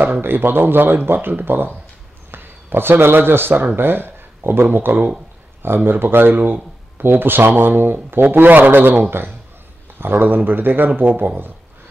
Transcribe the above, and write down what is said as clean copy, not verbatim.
చేస్తారంటే, ఈ పదం చాలా ఇంపార్టెంట్ పదం. పచ్చడి ఎలా చేస్తారంటే కొబ్బరి ముక్కలు, మిరపకాయలు, పోపు సామాను, పోపులో అరడదను ఉంటాయి. అరడదను పెడితే కానీ పోపు అవ్వదు.